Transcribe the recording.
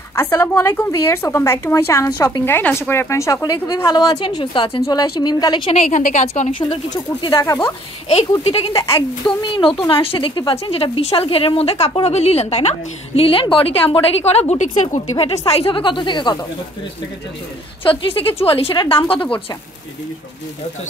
আসসালামু আলাইকুম viewers, welcome back to my channel Shopping Guide. আশা করি আপনারা সকলেই খুবই ভালো আছেন, সুস্থ আছেন। চলে আসি মিম কালেকশনে। এখান থেকে আজকে অনেক সুন্দর কিছু কুর্তি দেখাবো। এই কুর্তিটা কিন্তু একদমই নতুন আসছে, দেখতে পাচ্ছেন, যেটা বিশাল ঘেরের মধ্যে, কাপড় হবে লিলেন, তাই না? লিলেন, বডিতে এমব্রয়ডারি করা বুটিক্সের কুর্তি। ভাই, এটার সাইজ হবে কত থেকে কত? 36 থেকে 44। এটার দাম কত পড়ছে?